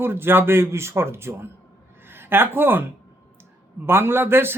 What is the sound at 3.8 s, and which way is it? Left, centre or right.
Speech, right.